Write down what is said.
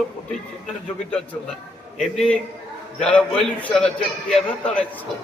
প্রতিযোগিতা চলে না, এমনি যারা ওয়েল উইশার আছে, প্লেয়াররা, তারা এসছে।